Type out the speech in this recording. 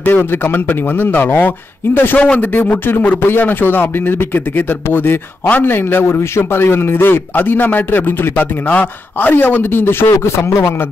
பேர் வந்துட்டு கமெண்ட் பண்ணி வந்திருந்தாலும் இந்த ஷோ வந்துட்டு முற்றிலும் ஒரு பொய்யான ஷோ தான் அப்படின்னு நிரூபிக்கிறதுக்கு தற்போது ஆன்லைன்ல ஒரு விஷயம் பரவி வந்திருக்குது. அது என்ன மேட்ரு அப்படின்னு சொல்லி பார்த்தீங்கன்னா, ஆர்யா வந்துட்டு இந்த ஷோவுக்கு சம்பளம் வாங்கினது.